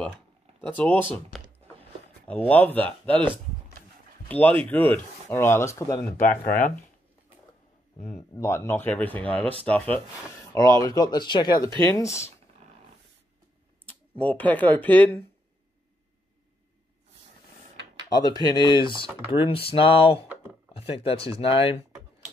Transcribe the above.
That's awesome. I love that. That is bloody good. All right, let's put that in the background. Like, knock everything over, stuff it. All right, we've got, let's check out the pins. Morpeko pin. Other pin is Grimmsnarl. I think that's his name.